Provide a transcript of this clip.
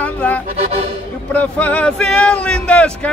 Que para fazer lindas.